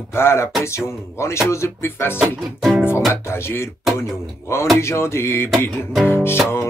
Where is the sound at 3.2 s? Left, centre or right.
Left.